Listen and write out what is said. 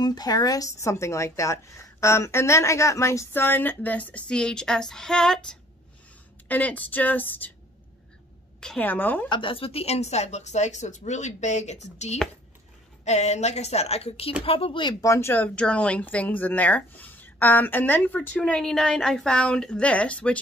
Paris, something like that. And then I got my son this CHS hat, and it's just camo. That's what the inside looks like. So it's really big, it's deep. And like I said, I could keep probably a bunch of journaling things in there. And then for $2.99, I found this, which